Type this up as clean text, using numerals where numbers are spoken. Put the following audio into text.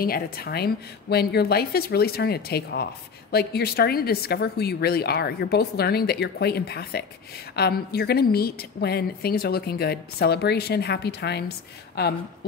At a time when your life is really starting to take off. Like, you're starting to discover who you really are. You're both learning that you're quite empathic. You're going to meet when things are looking good. Celebration, happy times.